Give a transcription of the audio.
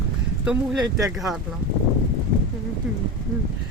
Тому гляньте, як гарно.